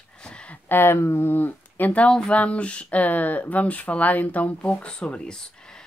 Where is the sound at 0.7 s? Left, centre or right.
Left; by 5.4 s centre.